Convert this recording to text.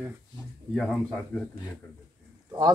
या हम साथ के साथ क्लियर कर देते हैं। तो।